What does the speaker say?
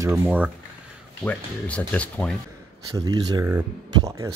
These are more wet years at this point. So these are Plaka